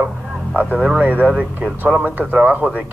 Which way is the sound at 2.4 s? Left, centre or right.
Right.